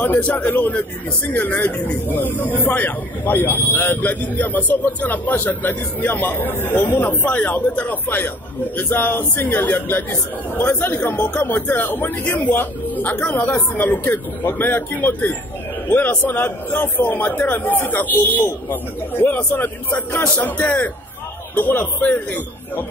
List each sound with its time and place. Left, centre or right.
0.0 s speech: centre